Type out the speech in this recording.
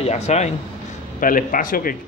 Ya saben, para el espacio que